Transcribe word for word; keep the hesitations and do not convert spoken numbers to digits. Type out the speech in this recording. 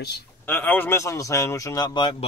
I, I was missing the sandwich in that bite, but.